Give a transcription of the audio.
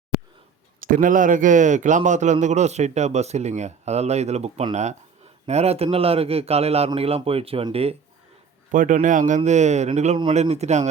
திருநள்ளாறுக்கு கிளாம்பாக்கத்துலேருந்து கூட ஸ்ட்ரைட்டாக பஸ் இல்லைங்க. அதால் தான் இதில் புக் பண்ணேன். நேராக திருநள்ளாறுக்கு காலையில் 6 மணிக்கெல்லாம் போயிடுச்சு வண்டி. போயிட்டோடனே அங்கேருந்து 2 கிலோமீட்டர் முன்னாடியே நிறுத்திட்டாங்க.